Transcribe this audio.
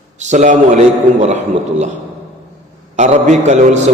അസ്സലാമു അലൈക്കും വറഹ്മത്തുള്ളാഹി. അറബി കലോത്സവ.